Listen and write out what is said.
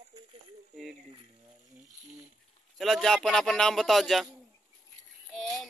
चला जा, अपन अपन नाम बताओ जा।